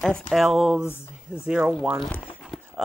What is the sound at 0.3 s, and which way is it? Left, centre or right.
Speech, centre.